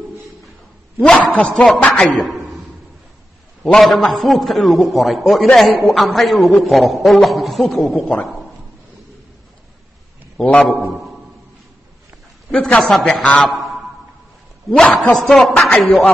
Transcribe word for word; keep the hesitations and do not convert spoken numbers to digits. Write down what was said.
Wax kastoo dhacaya lawxi maxfuudka in lagu qoray oo Ilaahay uu amray in lagu qoro oo lawx maxfuudka uu ku qoray. Laba uu midka saddexaad, wax kastoo dhacaya oo.